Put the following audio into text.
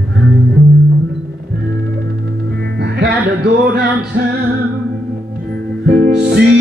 I had to go downtown, see.